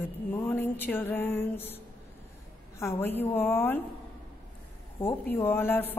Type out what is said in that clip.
Good morning, children. How are you all? Hope you all are